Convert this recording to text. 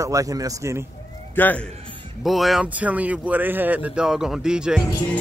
Like in that skinny. Gas. Boy, I'm telling you, boy, they had the doggone DJ.